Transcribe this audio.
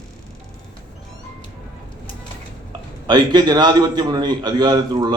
ഐക്യ ജനാധിപത്യ മുന്നണി അധികാരത്തിലുള്ള.